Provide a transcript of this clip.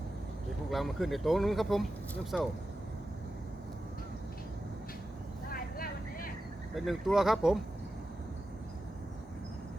เก็บพวกเรามาขึ้นในโต๊ะนู้นครับผมเริ่มเศร้า เป็นหนึ่งตัวครับผม